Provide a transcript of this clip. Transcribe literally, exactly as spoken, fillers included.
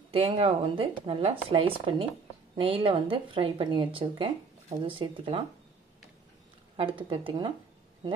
தேங்காவை வந்து நல்லா ஸ்லைஸ் பண்ணி நெய்யில் வந்து ஃப்ரை பண்ணி வச்சுருக்கேன், அதுவும் சேர்த்துக்கலாம். அடுத்து பார்த்திங்கன்னா இந்த